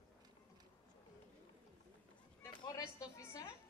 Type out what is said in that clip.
The forest officer.